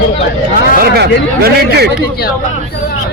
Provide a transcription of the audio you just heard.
बरं का गणेशजी?